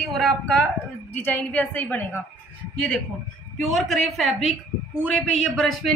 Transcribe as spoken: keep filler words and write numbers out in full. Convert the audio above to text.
और आपका डिजाइन भी ऐसे ही बनेगा। ये देखो pure crepe fabric, पूरे पे ये ब्रश में।